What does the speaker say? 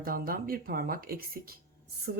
Bardağından bir parmak eksik sıvı.